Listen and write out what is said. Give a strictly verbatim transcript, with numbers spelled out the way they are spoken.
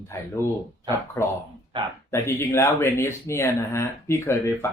ถ่ายรูปชอบคลอง ครับ แต่จริงๆแล้วเวนิสเนี่ยนะฮะพี่เคยไปฝัง